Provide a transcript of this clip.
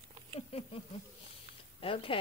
Okay.